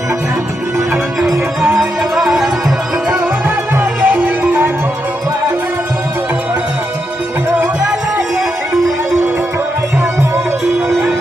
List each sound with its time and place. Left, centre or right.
1.8 s music: centre
3.8 s music: right